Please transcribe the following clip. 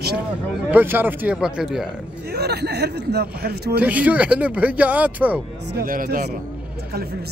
باش عرفتي يا باقي لي. ايوا راه حنا حرفتنا حرفة والدينا. تشتو يحلب هي عاطفة. لا لا دارة. تقلب في.